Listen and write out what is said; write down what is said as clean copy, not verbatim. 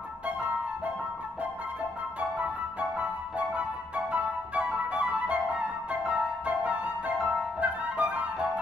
(no speech)